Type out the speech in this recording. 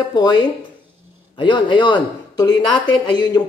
Point. Ayun, ayun. Tuloy natin, ayun yung